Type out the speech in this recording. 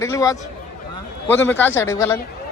आज कोथिंबीर काय शेकडे विकायला लागली?